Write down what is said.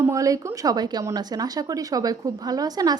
আসসালামু আলাইকুম, সবাই কেমন আছেন? আশা করি সবাই খুব ভালো আছেন।